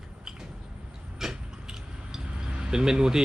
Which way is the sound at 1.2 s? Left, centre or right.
Centre.